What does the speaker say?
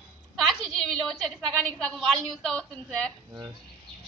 సాక్షి టీవీలో వచ్చేది సగానికి సగం వాళ్ళ న్యూస్ వస్తుంది సార్.